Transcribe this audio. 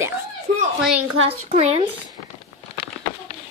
Playing Clash of Clans.